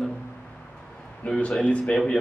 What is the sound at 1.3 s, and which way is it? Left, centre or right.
Speech, left.